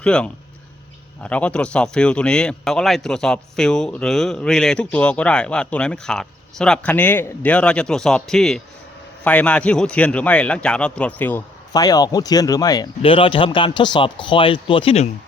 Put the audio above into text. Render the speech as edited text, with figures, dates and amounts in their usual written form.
เครื่อง เราก็ตรวจสอบฟิวส์ตัวนี้ เราก็ไล่ตรวจสอบฟิวส์หรือรีเลย์ทุกตัวก็ได้ว่าตัวไหนไม่ขาดสำหรับคันนี้เดี๋ยวเราจะตรวจสอบที่ ไฟมาที่หัวเทียนหรือไม่หลังจากเราตรวจฟิวส์ไฟออกหัวเทียนหรือไม่ เดี๋ยวเราจะทำการทดสอบคอยล์ตัวที่ 1